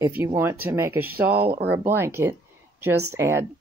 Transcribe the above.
If you want to make a shawl or a blanket, just add